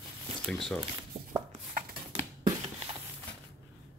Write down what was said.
I think so.